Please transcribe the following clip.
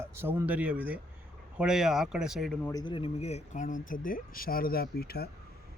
ಸೌಂದರ್ಯವಿದೆ. ಹೊಳೆಯ ಆ ಕಡೆ ಸೈಡ್ ನೋಡಿದರೆ ನಿಮಗೆ ಕಾಣುವಂಥದ್ದೇ ಶಾರದಾ ಪೀಠ.